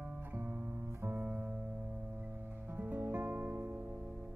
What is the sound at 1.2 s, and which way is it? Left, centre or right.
Music, centre.